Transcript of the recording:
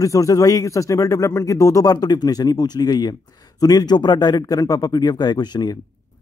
Resources, वही sustainable development की दो दो बार तो डिफिनेशन ही पूछ ली गई है। सुनील चोपड़ा डायरेक्ट करंट पापा पीडीएफ का है क्वेश्चन ये।